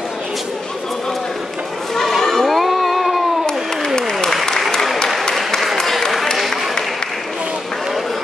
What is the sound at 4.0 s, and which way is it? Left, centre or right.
Applause, centre.